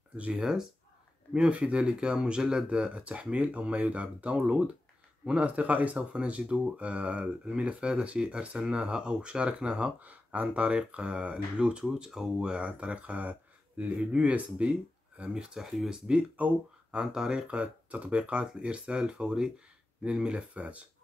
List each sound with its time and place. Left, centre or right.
0.2 s speech: centre
16.9 s speech: centre
17.5 s speech: right